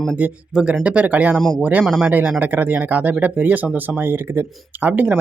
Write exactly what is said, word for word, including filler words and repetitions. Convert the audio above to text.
சம்மந்தி, இவங்க ரெண்டு பேர் கல்யாணமும் ஒரே மணமேடையில் நடக்கிறது எனக்கு அதை விட பெரிய சந்தோஷமாக இருக்குது அப்படிங்கிற.